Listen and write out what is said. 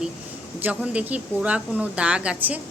যখন দেখি পোড়া কোনো দাগ আছে।